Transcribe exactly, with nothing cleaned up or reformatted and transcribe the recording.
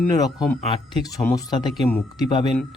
রকম আর্থিক সমস্যা থেকে মুক্তি পাবেন।